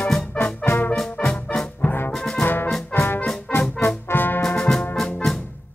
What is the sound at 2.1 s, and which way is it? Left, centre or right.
Music, centre.